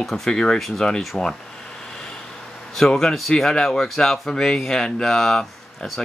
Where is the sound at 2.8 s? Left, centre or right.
Centre.